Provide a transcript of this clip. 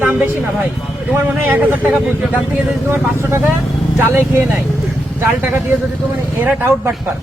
দাম বেশি না ভাই, তোমার মনে হয় 1000 টাকা পুঁজি, তার থেকে যদি তোমার 500 টাকা জালে খেয়ে নেয়, জাল টাকা দিয়ে যদি তোমার এরা টাউট বাটপার।